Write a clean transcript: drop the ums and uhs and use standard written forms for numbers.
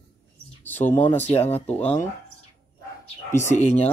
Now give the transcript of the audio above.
So mao na siya ang atoang PCA niya.